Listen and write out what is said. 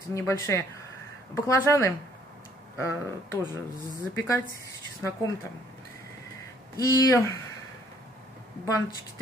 Небольшие баклажаны тоже запекать с чесноком там. И баночки.